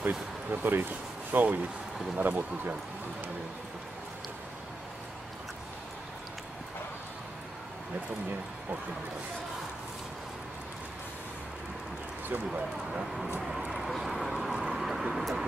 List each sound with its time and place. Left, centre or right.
0.0 s speech: right
13.7 s dog: centre
14.6 s vehicle: centre